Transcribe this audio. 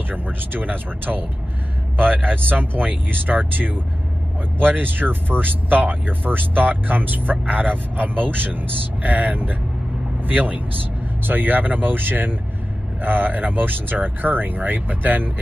We're just doing as we're told. But at some point you start to, what is your first thought? Your first thought comes out of emotions and feelings. So you have an emotion, and emotions are occurring, right? But then